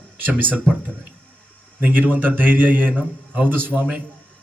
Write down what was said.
ಕ್ಷಮಿಸಲ್ಪಡ್ತವೆ. ನಿಂಗಿರುವಂಥ ಧೈರ್ಯ ಏನು? ಹೌದು ಸ್ವಾಮಿ.